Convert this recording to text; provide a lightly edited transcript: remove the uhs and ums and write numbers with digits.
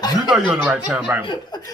You know you're on the right channel, baby.